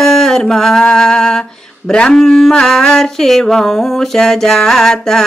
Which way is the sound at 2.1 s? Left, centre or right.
Centre.